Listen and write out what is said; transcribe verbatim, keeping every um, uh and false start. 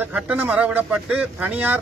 கட்டணம் அறவிடப்பட்டு தனியார்.